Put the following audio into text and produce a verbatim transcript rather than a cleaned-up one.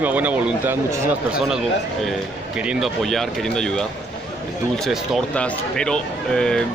Buena voluntad, muchísimas personas eh, queriendo apoyar, queriendo ayudar, dulces, tortas, pero eh,